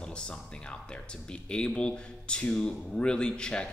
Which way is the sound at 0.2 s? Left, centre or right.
Centre.